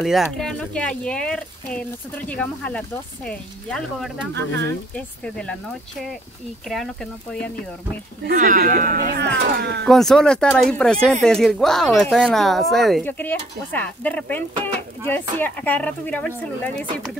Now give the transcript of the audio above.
Créanlo que ayer nosotros llegamos a las 12 y algo, ¿verdad? Ajá. De la noche, y créanlo que no podía ni dormir. Con solo estar ahí presente, decir, wow, está en la sede. Yo quería, o sea, de repente yo decía, a cada rato miraba el celular y decía, ¿por qué